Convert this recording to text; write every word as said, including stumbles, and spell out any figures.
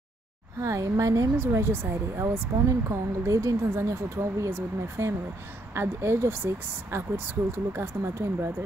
Hi, my name is Rachel Saidi. I was born in Congo, lived in Tanzania for twelve years with my family. At the age of six, I quit school to look after my twin brother.